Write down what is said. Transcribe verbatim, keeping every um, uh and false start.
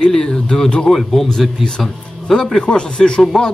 Или другой альбом записан. Тогда приходишь на следующую.